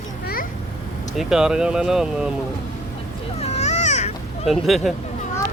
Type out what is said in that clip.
ഈ കാറ് കാണാനാ വന്നത് നമ്മള്. എന്ത്?